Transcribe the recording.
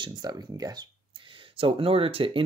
That we can get. So in order to